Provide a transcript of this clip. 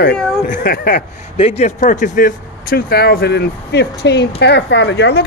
They just purchased this 2015 Pathfinder. Y'all look.